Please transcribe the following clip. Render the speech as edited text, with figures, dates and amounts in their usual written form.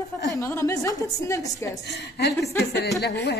فاطمة راه مازال تتسنى الكسكاس. ها الكسكاس لا هو.